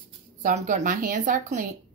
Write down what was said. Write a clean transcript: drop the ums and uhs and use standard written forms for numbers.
So I'm going, my hands are clean.